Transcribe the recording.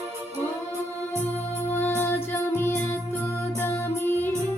ও আজ আমি এত দামি।